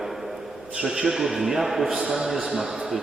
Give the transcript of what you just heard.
Trzeciego dnia powstanie z martwych.